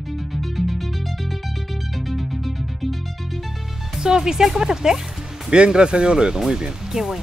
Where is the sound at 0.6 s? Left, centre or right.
Centre.